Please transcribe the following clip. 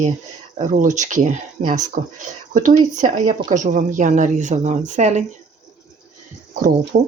Рулочки м'яско готується, а я покажу вам, я нарізала зелень, кропу.